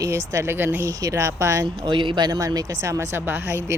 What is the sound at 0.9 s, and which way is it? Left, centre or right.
Speech, right.